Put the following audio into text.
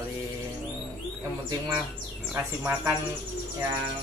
Paling yang penting mah kasih makan yang.